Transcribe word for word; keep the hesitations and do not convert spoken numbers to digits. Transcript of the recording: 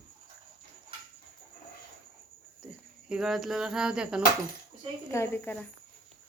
ते हे गळ्यातलं राहू द्या का नको? काय बी करा.